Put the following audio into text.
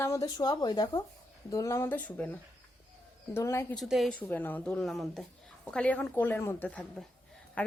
আমাদের শোয়াবো, ওই দেখো দোলনার মধ্যে শুবে না, দোলনায় কিছুতেই শুবে না ও, দোলনার মধ্যে ও খালি এখন কোলের মধ্যে থাকবে। আর।